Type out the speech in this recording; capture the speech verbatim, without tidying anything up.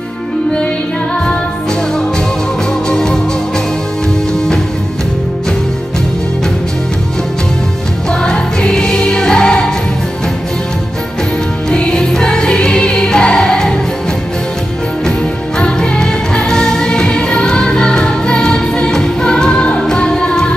Made of stone. What a feeling, please believe it. I can't have it all, I'm dancing for my life.